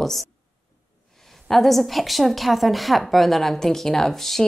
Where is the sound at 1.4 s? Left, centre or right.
Centre.